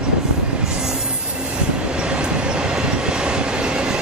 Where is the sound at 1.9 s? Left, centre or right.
Right.